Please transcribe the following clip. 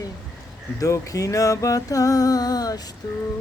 দক্ষিণা বাতাস।